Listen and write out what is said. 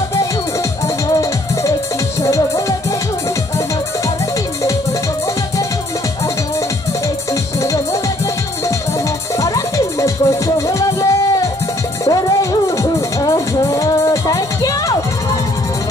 Thank you.